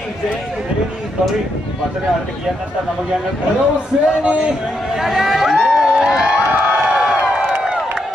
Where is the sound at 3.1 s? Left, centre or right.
Right.